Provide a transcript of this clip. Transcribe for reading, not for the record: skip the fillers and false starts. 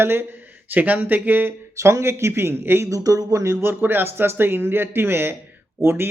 সেখান থেকে সঙ্গে কিপিং, এই দুটোর উপর নির্ভর করে আস্তে আস্তে ইন্ডিয়ার টিমে।